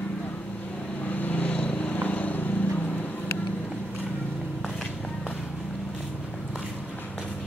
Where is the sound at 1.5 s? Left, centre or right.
Left.